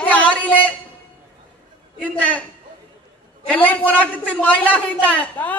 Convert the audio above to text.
6 இந்த எல்லை போராட்டத்தின் வாயிலாக இந்த.